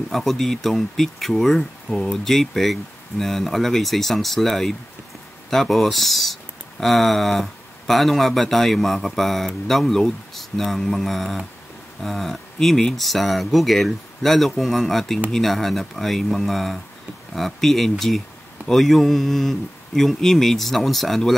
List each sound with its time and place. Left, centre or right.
0.1 s speech: centre
1.9 s speech: left
2.2 s speech: centre